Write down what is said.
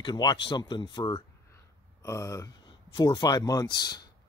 You can watch something for 4 or 5 months.